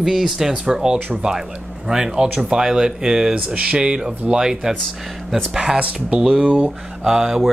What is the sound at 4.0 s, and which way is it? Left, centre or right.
Speech, right.